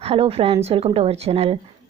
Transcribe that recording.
Hello friends, welcome to our channel.